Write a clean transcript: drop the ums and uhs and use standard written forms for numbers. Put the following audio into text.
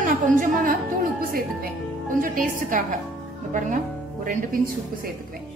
நான் கொஞ்சமா தூள் உப்பு சேர்த்துக்குவேன், கொஞ்சம் டேஸ்ட்டுக்காக. இந்த பாருங்க, ஒரு 2 பிஞ்ச் உப்பு சேர்த்துக்குவேன்.